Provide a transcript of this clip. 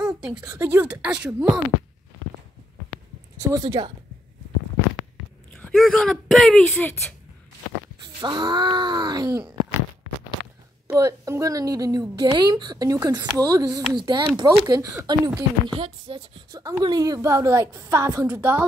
Own things. Like you have to ask your mommy. So what's the job? You're gonna babysit. Fine. But I'm gonna need a new game, a new controller, because this one's damn broken, a new gaming headset. So I'm gonna need about like $500.